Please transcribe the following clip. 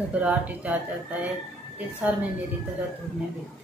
घबराहट आ जाता है, फिर सर में मेरी दर्द होने लगती।